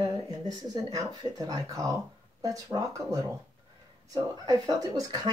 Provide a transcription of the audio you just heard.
And this is an outfit that I call Let's Rock a Little. So I felt it was kind